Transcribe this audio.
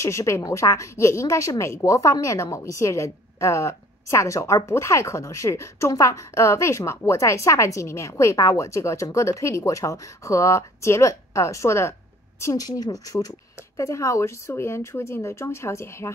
使是被谋杀，也应该是美国方面的某一些人下的手，而不太可能是中方。为什么？我在下半集里面会把我这个整个的推理过程和结论，说的清清楚楚。大家好，我是素颜出镜的钟小姐。然